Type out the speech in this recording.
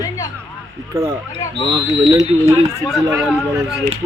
ఇక్కడ మాకు వెన్నంటి ఉంది సిరిసిల్ల వాలీబాల్. ఎప్పుడు.